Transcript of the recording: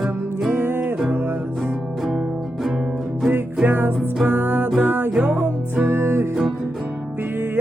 Nieraz tych gwiazd spadających.